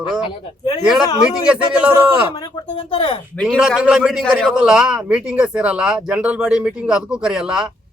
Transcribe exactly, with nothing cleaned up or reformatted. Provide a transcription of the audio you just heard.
ಕೇಳಕ್ ಮೀಟಿಂಗ್ ಸೇರಿಲ್ಲ ಅವರು. ಮನೆ ಕೊಡ್ತೇವೆ ಅಂತಾರೆ. ತಿಂಗಳ ತಿಂಗಳ meeting ಕರಿಬೇಕಲ್ಲ, meeting ಸೇರಲ್ಲ. General body meeting ಅದಕ್ಕೂ ಕರೆಯಲ್ಲ.